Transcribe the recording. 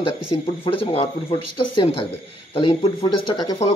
That means input voltage এবং output ভোল্টেজটা same থাকবে। তাহলে ইনপুট ভোল্টেজটা কাকে ফলো?